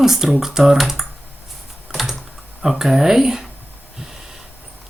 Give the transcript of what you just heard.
Konstruktor. OK.